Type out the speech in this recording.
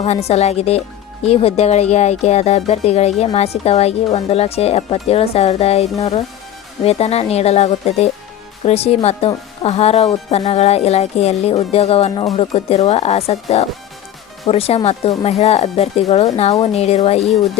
ಆಹ್ವಾನಿಸಲಾಗಿದೆ. ಈ ಹುದ್ದೆಗಳಿಗೆ ಆಯ್ಕೆಯಾದ ಅಭ್ಯರ್ಥಿಗಳಿಗೆ ಮಾಸಿಕವಾಗಿ 1,77,500 ವೇತನ ನೀಡಲಾಗುತ್ತದೆ. ಕೃಷಿ ಮತ್ತು ಆಹಾರ ಉತ್ಪನ್ನಗಳ ಇಲಾಖೆಯಲ್ಲಿ ಉದ್ಯೋಗವನ್ನು ಹುಡುಕುತ್ತಿರುವ ಆಸಕ್ತ ಪುರುಷ ಮತ್ತು ಮಹಿಳಾ ಅಭ್ಯರ್ಥಿಗಳು ನಾವು ನೀಡಿರುವ ಈ.